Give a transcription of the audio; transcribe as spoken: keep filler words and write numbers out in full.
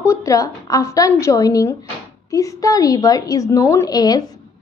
Brahmaputra after joining Teesta River is known as.